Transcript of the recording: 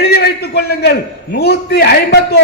எழுதி வைத்துக் கொள்ளுங்கள், 151.